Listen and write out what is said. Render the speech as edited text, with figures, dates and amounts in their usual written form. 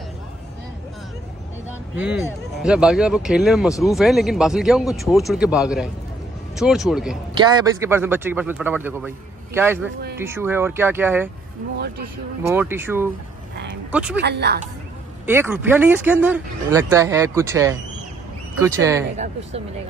अच्छा बाकी वो खेलने में मसरूफ है, लेकिन बासिल क्या उनको छोड़ छोड़ के भाग रहा है, छोड़ छोड़ के। क्या है भाई इसके पास में, बच्चे के पास में? फटाफट देखो भाई क्या है इसमें। टिश्यू है और क्या क्या है? More tissue. More tissue. कुछ भी। अल्लाह। 1 रुपया नहीं है इसके अंदर। लगता है कुछ है, कुछ है। कुछ तो मिलेगा।